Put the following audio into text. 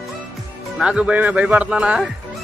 నాకు భయమే, భయపడుతున్నానా?